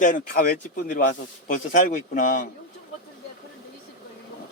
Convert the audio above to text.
데는 다 외집 분들이 와서 벌써 살고 있구나. 용천 같은데 그런 데 있을 거예요.